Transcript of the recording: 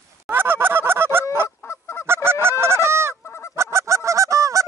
(no speech)